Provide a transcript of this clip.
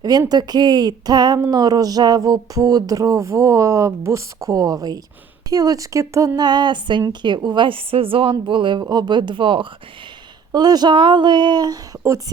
Він такий темно-рожево-пудрово-бусковий. Гілочки тонесенькі, увесь сезон були в обидвох. Лежали у